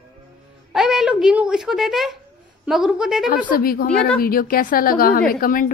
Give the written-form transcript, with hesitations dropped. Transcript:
अरे वेलू गिनू इसको दे दे, मगरू को दे दे। आप सभी को हमारा वीडियो कैसा लगा हमें कमेंट।